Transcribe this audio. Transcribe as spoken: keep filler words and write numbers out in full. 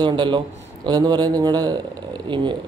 കണ്ടല്ലോ, അതെന്ന് പറയുന്നത് നിങ്ങളുടെ.